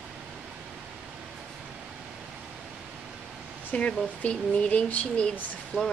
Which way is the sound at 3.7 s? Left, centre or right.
Left.